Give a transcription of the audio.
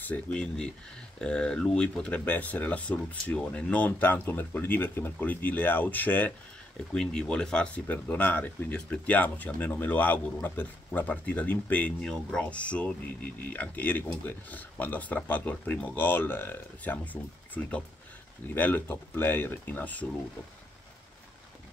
Quindi lui potrebbe essere la soluzione, non tanto mercoledì, perché mercoledì Leao c'è e quindi vuole farsi perdonare, quindi aspettiamoci, almeno me lo auguro, una partita d'impegno grosso, anche ieri comunque quando ha strappato il primo gol, siamo sui top livello e top player in assoluto.